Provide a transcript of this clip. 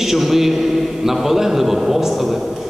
Що ми наполегливо постили,